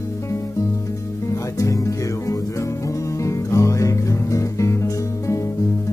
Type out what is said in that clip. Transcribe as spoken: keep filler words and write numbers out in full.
Jeg tenker og drømmer om hva jeg kunne gjort.